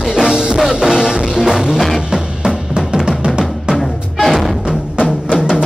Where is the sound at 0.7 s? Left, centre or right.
Centre.